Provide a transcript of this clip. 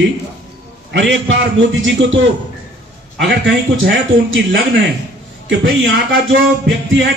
और एक बार मोदी जी को तो अगर कहीं कुछ है तो उनकी लगन है कि भाई यहाँ का जो व्यक्ति है।